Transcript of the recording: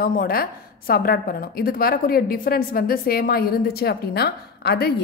டேர்மோட subtract பண்ணணும். இதுக்கு வரக்கூடிய டிஃப்ரென்ஸ் வந்து சேமாக இருந்துச்சு அப்படின்னா அது.